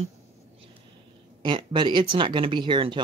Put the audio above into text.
But it's not going to be here until